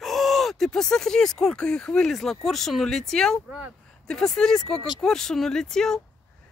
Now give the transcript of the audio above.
О, ты посмотри, сколько их вылезло. Коршун улетел. Ты посмотри, сколько коршун улетел.